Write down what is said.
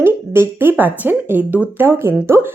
দেখতেই পাচ্ছেন এই দুধটাও কিন্তু